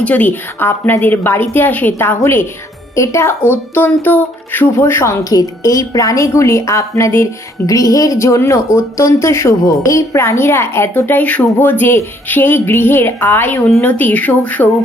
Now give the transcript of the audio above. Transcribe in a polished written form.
যদি আপনাদের বাড়িতে আসে তাহলে এটা অত্যন্ত শুভ সংকেত। এই প্রাণীগুলি আপনাদের গৃহের জন্য অত্যন্ত শুভ। এই প্রাণীরা এতটাই শুভ যে সেই গৃহের আয় উন্নতি, সুখ।